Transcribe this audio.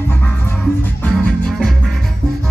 (no speech)